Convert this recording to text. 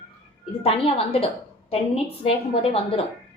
இது தனியாக வந்துடும். 10 மினிட்ஸ் வேகும் போதே வந்துடும்.